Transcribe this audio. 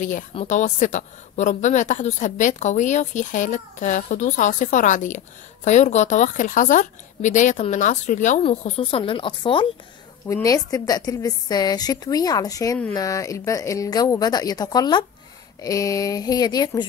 الرياح متوسطة، وربما تحدث هبات قوية في حالة حدوث عاصفة رعدية، فيرجى توخي الحذر بداية من عصر اليوم وخصوصا للأطفال، والناس تبدأ تلبس شتوي علشان الجو بدأ يتقلب. هي ديت مش.